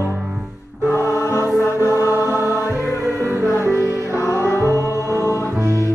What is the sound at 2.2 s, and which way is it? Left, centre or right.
Music, right.